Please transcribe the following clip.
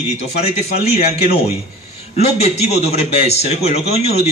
Farete fallire anche noi. L'obiettivo dovrebbe essere quello che ognuno di